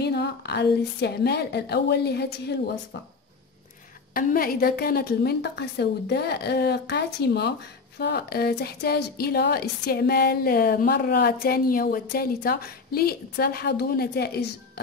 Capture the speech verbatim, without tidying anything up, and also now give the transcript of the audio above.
من الاستعمال الأول لهذه الوصفة. أما إذا كانت المنطقة سوداء قاتمة فتحتاج إلى استعمال مرة ثانية وثالثة لتلحظوا نتائج.